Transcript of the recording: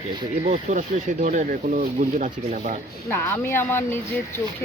তো এবছর আসলে সেই ধরনের কোনো গুঞ্জন আছে কিনা বা? না, আমি আমার নিজের চোখে।